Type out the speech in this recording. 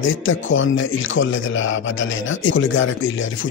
Detta con il Colle della Maddalena e collegare il rifugio.